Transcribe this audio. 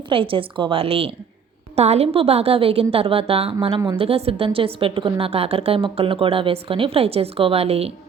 Fry చేసుకోవాలి. తాలింపు బాగా వేగిన తర్వాత మనం ముందుగా సిద్ధం చేసి పెట్టుకున్న కాకరకాయ ముక్కలను కూడా వేసుకొని ఫ్రై చేసుకోవాలి.